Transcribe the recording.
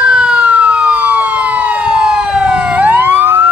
(no speech)